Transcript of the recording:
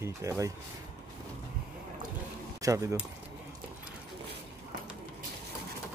ठीक है भाई, चाबी दो।